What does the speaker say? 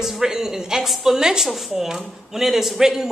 Is written in exponential form when it is written.